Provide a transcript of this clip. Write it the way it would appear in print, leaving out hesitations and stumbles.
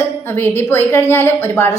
വീട്ടിൽ പോയി കഴിഞ്ഞാലും ഒരുപാട്.